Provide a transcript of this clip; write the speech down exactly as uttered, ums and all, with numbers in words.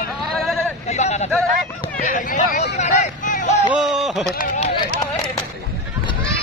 Oh.